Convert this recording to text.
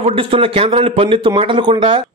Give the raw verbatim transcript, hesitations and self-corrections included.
వడ్డిస్తున్న కేంద్రాన్ని పన్నెత్తు మాటనకుండా.